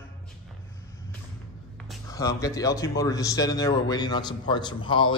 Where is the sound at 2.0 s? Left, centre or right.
Centre.